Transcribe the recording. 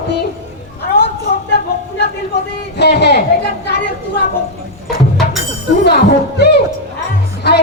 আর ছোট্ট ভক্তি না তিলপতি। হ্যাঁ হ্যাঁ। এটা ডাইরেক্ট তুরা ভক্তি। তুরা ভক্তি? হ্যাঁ।